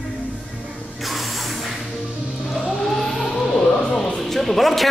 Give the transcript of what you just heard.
Oh, that was almost a triple, but I'm counting.